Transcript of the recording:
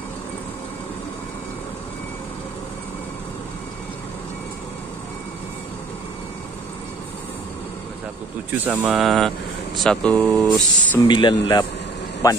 217 sama 198.